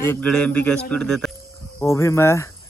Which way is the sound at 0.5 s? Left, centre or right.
Right.